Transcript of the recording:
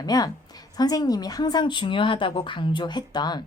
선생님이 항상 중요하다고 강조했던.